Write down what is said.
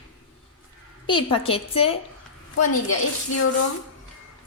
Bir pakette vanilya ekliyorum.